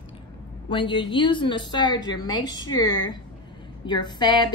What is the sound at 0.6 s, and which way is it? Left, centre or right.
A woman's voice, centre.